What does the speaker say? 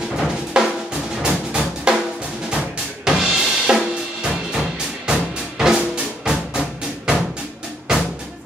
(no speech)